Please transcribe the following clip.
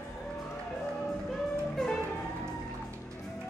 (no speech)